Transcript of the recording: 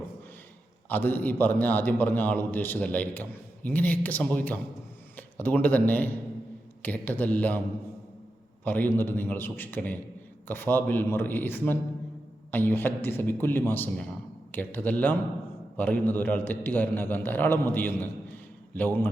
അത് ഈ ആദ്യം പറഞ്ഞ ആൾ ഉദ്ദേശിച്ചതല്ലായിരിക്കാം. ഇങ്ങനെയൊക്കെ സംഭവിക്കാം. അതുകൊണ്ട് തന്നെ കേട്ടതെല്ലാം പറയുന്നത് നിങ്ങൾ സൂക്ഷിക്കണേ. കഫാബിൽ മർഇ ഇസ്മൻ അൻ യുഹദ്ദിസ ബിക്കുല്ലി മാ സമിഅ. കേട്ടതെല്ലാം പറയുന്നത് ഒരാൾ തെറ്റുകാരനാകാൻ ധാരാളം മതിയെന്ന് ലോകങ്ങൾ.